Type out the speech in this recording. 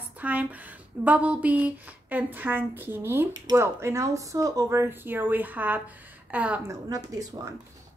Time, Bumblebee, and Tankini. Well, and also over here we have, no, not this one.